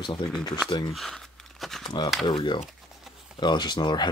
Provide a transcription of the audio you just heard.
There's nothing interesting. There we go. Oh, it's just another.